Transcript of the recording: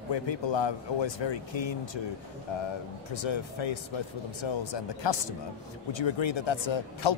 Where people are always very keen to preserve face both for themselves and the customer. Would you agree that that's a cultural